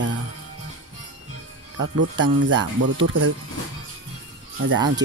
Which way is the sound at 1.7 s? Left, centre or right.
Right.